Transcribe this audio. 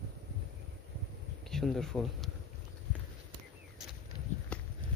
কি সুন্দর ফুল।